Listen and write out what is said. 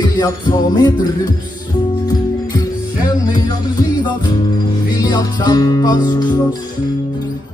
Vill jag ta med rus. Känner jag livat, vill jag tampas och slåss.